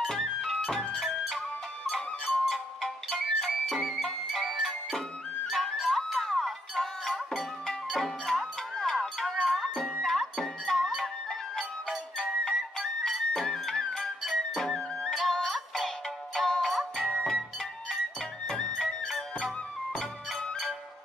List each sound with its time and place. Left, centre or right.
0.5 s music: centre
13.9 s music: centre
14.5 s music: centre
15.1 s music: centre
16.7 s music: centre
18.9 s music: centre